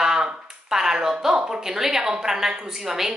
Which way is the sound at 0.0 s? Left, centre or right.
Right.